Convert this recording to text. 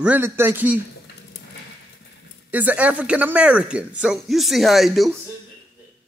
Really think he is an African American. So you see how he do.